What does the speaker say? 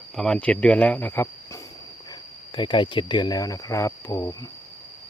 ประมาณ 7 เดือนแล้วนะครับ ใกล้ๆ7 เดือนแล้วนะครับผม